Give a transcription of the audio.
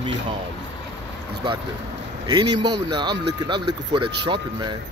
Me home. He's about to, any moment now, I'm looking for that trumpet, man.